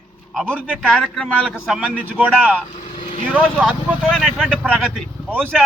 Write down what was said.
అభివృద్ధి కార్యక్రమాలకు సంబంధించి కూడా ఈరోజు అద్భుతమైనటువంటి ప్రగతి. బహుశా.